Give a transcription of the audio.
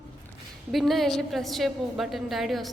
భిన్న వెళ్ళి press చేయపు button, daddy వస్తారు.